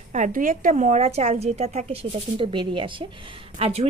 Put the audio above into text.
আর দুই একটা মরা চাল যেটা থাকে সেটা কিন্তু বেরিয়ে আসে। আর ঝুড়ি।